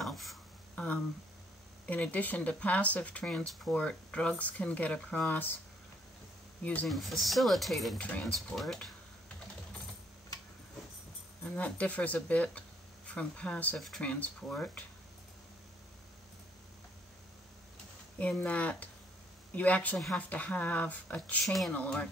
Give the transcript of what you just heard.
In addition to passive transport, drugs can get across using facilitated transport, and that differs a bit from passive transport in that you actually have to have a channel or a